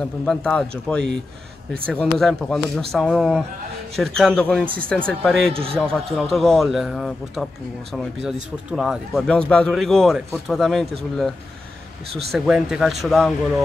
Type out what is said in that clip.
Tempo in vantaggio, poi nel secondo tempo, quando stavamo cercando con insistenza il pareggio, ci siamo fatti un autogol, purtroppo sono episodi sfortunati. Poi abbiamo sbagliato un rigore, fortunatamente sul susseguente calcio d'angolo.